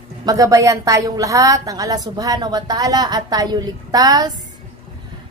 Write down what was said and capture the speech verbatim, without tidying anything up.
Magabayan tayong lahat ng Allah Subhanahu wa Ta'ala at tayo ligtas.